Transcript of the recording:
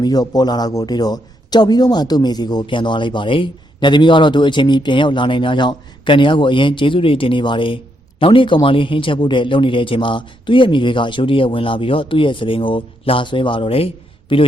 ပြီးတော့ပေါ်လာတာကိုတွေ့တော့ကြောက်ပြီးတော့မှသူ့မေစီကိုပြန်သွားလိုက်ပါတယ်။နတ်သမီးကတော့သူ့အချိန်မီပြန်ရောက်လာနိုင်တာကြောင့်ကန်တရားကိုအရင်ကျေးဇူးတွေတင်နေပါတယ်။နောက်နေ့ကောင်မလေးဟင်းချက်ဖို့အတွက်လုပ်နေတဲ့အချိန်မှာသူ့ရဲ့မိတွေကရုတ်တရက်ဝင်လာပြီးတော့သူ့ရဲ့သပင်ကိုလာဆွဲပါတော့တယ်။ပြီးလို့